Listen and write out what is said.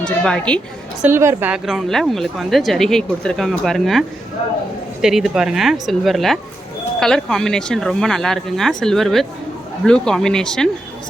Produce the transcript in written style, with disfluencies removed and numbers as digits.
ரூபாய்க்கு சில்வர் பேக்ரவுண்டில் உங்களுக்கு வந்து ஜரிகை கொடுத்துருக்காங்க பாருங்கள். தெரியுது பாருங்கள். சில்வரில் கலர் காம்பினேஷன் ரொம்ப நல்லா இருக்குங்க. Silver with blue combination.